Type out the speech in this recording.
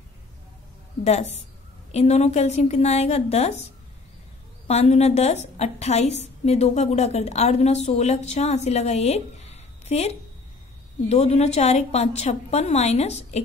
10। इन दोनों का एलसीएम कितना आएगा 10, 5 दूना 10, 28 में 2 का गुणा कर दे, 8 दूना 16, 6 हासिल लगा 1, फिर 2 दूना 4 1 5, 56 माइनस।